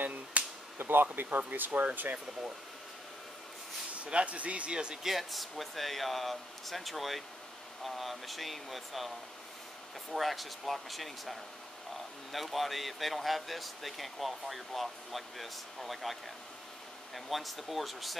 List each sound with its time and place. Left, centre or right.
0.0 s a sound: right
0.7 s speech: right
1.5 s speech: right
4.0 s speech: right
5.0 s speech: centre
10.1 s speech: centre